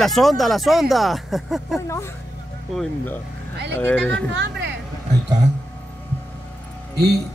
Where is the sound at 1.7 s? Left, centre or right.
Centre.